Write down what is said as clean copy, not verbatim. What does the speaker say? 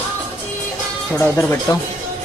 थोड़ा उधर बैठता हूँ।